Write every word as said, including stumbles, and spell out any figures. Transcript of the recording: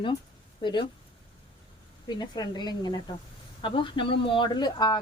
വരും. പിന്നെ ഫ്രണ്ടിൽ ഇങ്ങനെ കേട്ടോ. അപ്പോൾ നമ്മൾ മോഡൽ.